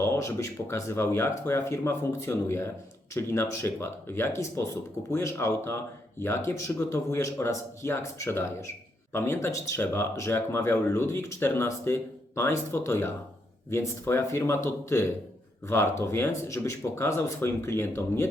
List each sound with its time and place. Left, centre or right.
0.0 s speech: left